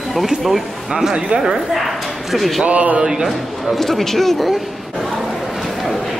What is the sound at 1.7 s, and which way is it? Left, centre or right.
Speech, centre.